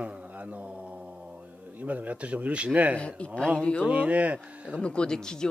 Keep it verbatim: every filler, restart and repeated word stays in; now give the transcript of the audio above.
あのー、今でもやってる人もいるしね。ね、いっぱいいるよ。本当にね。だから向こうで起業。